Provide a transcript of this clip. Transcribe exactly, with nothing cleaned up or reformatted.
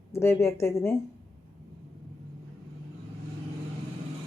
Gravy ಹಾಕ್ತಾಯಿದ್ದೀನಿ.